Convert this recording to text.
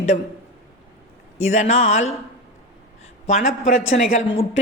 இதனால் பணப்பிரச்சனைகள்.